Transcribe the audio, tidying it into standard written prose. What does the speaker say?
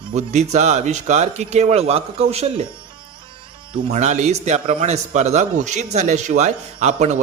बुद्धीचा आविष्कार की केवळ वाककौशल्य? तू म्हणालीस त्याप्रमाणे स्पर्धा घोषित झाल्याशिवाय आपण.